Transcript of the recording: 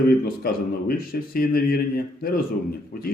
Видно, сказано вище, всі невірні, нерозумні. У тій